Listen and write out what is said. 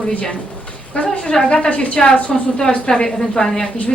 Odpowiedziami. Okazało się, że Agata się chciała skonsultować w sprawie ewentualnej jakiejś.